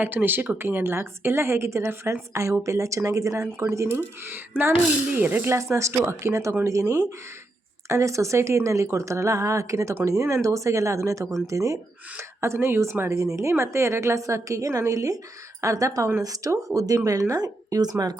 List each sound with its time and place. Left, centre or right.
0.0 s a woman's voice: right
5.7 s a woman's voice: right
12.4 s a woman's voice: right